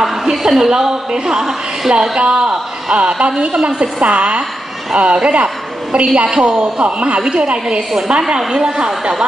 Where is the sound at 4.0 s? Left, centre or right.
Right.